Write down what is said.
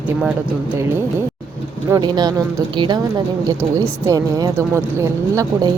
ಮಾಡೋದು ಅಂತೇಳಿ. ನೋಡಿ, ನಾನೊಂದು ಗಿಡವನ್ನು ನಿಮಗೆ ತೋರಿಸ್ತೇನೆ. ಅದು ಮೊದಲು ಎಲ್ಲ ಕೂಡ.